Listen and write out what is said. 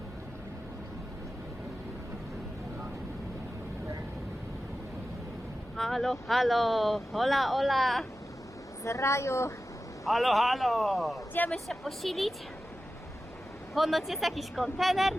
Halo, halo, hola, hola. Z raju. Halo, halo! Idziemy się posilić. Ponoć jest jakiś kontener.